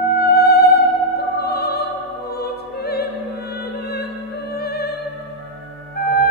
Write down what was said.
(no speech)